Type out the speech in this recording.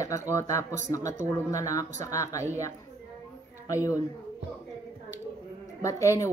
Ako, tapos nakatulog na lang ako sa kakaiyak. Ayun. But anyway,